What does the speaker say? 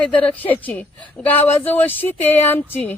द्राक्षाची, गावाजवळ शेती आहे आमची.